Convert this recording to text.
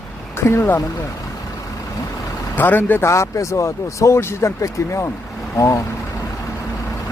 큰일 나는 거야. 다른 데 다 뺏어와도 서울시장 뺏기면.